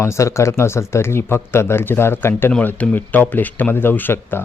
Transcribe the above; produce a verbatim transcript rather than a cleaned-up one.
Sponsor करत नसेल तरीही फक्त दर्जेदार कंटेंटमुळे तुम्ही टॉप लिस्टमध्ये जाऊ शकता.